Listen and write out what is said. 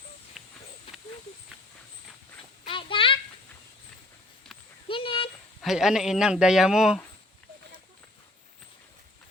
Hay ano inang daya mo?